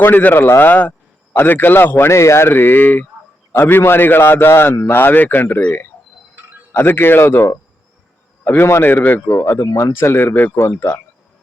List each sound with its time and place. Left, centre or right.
0.0 s a man's voice: left